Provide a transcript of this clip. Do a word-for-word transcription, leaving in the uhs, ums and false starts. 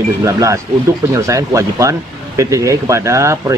Sembilan belas untuk penyelesaian kewajiban P T K I kepada